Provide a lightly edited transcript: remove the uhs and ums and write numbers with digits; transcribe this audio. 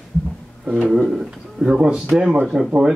Je considère, moi, qu'un poète